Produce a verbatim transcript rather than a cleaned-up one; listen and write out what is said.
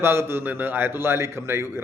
ഭാഗത്ത് നിന്ന് ആയത്തുള്ള അലി ഖംനയി.